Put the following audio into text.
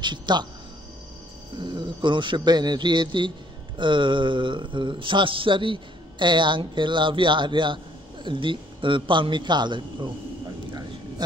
Città, conosce bene Rieti, Sassari e anche la viaria di Palmi Calabro.